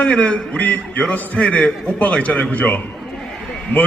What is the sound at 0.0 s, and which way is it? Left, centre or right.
A man's voice, left.